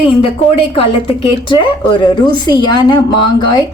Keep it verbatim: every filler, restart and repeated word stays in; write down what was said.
இந்த கோடை காலத்துக்கேற்ற ஒரு ருசியான மாங்காய்.